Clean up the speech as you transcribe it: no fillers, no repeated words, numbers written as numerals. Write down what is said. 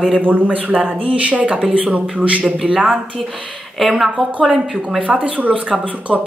Avere volume sulla radice, i capelli sono più lucidi e brillanti, è una coccola in più, come fate sullo scrub sul corpo.